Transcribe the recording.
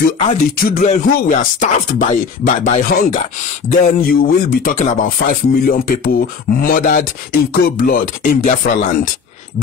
You add the children who were starved by hunger, then you will be talking about 5 million people murdered in cold blood in Biafraland.